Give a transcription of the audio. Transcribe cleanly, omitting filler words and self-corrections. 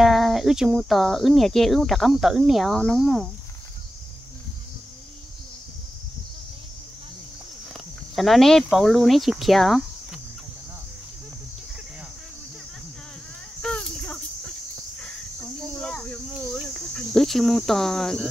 Ư chỉ mua tỏ ư nè chê ư trả có một tỏ ư nè nó mà cho nó nè bảo luôn nè chỉ kia ư chỉ mua tỏ.